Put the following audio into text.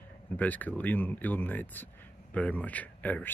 It basically illuminates very much everything.